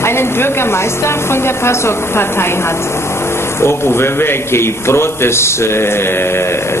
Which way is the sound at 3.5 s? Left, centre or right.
Left.